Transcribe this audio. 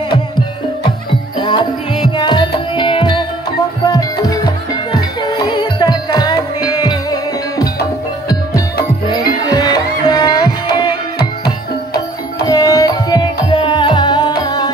Dadi ngare wong bagus.